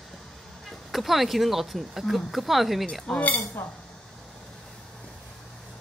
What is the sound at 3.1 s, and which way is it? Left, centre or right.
Speech, left.